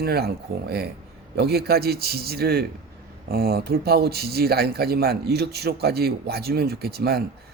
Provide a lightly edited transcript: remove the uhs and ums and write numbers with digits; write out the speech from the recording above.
않고, 예, 여기까지 지지를 돌파 후 지지 라인까지만 2675까지 와주면 좋겠지만.